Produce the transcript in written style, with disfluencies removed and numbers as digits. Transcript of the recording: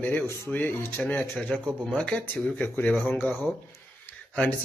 Mbere usuye iyi channel yacu ya Jacob Market, wibuke kureba aho ngaho handitse.